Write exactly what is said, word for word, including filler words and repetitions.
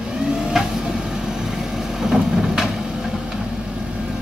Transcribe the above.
(no speech)